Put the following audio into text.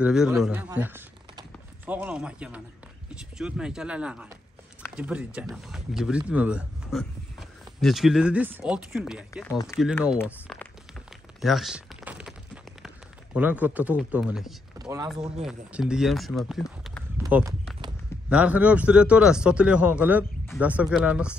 Berilaveradi. Yaxshi. Sog'lom aka mana. Ichib ichib o'tmay kallalar qarang. Gibrid janavor. Gibridmi bu? Necha kunlik dedingiz? 6 kunlik aka. 6 kunlik novvos. Yaxshi. Ular katta tug'ibdi lekin. Bola zo'r berdi. Kindigi ham tushmabdi-ku. Xo'p. Narxini yopishtirib sotiladigan qilib, dastavkalarni.